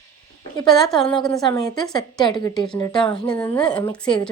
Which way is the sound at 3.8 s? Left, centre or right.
Centre.